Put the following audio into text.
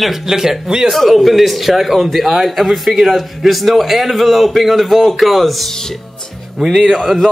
Look here. We just opened this track on the aisle and we figured out there's no enveloping on the vocals. Shit. We need a lot.